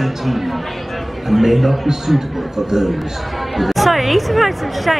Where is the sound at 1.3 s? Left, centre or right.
Centre.